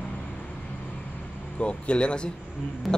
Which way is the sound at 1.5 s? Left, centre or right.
Centre.